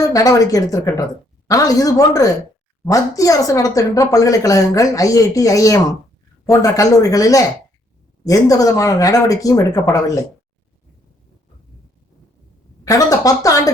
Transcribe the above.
நடவடிக்கை எடுத்திருக்கின்றது. ஆனால் இது போன்று மத்திய அரசு நடத்துகின்ற பல்கலைக்கழகங்கள், IIT, IIM போன்ற கல்லூரிகளிலே எந்த விதமான நடவடிக்கையும் எடுக்கப்படவில்லை. கடந்த 10 ஆண்டு.